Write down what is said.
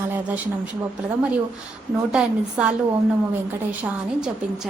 ఆలయ దర్శనం శుభప్రదం. మరియు 108 సార్లు ఓం నమో వెంకటేశ అని జపించండి.